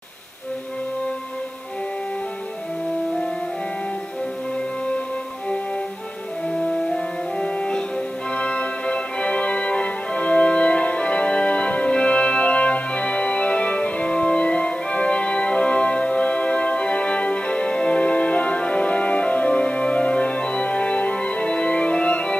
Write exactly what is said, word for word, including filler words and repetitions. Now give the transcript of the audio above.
(no speech)